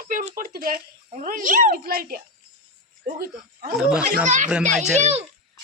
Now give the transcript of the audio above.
पेरून पडते ते रंगीत लाईट आहे. बघ इथं. बस ना प्रेम.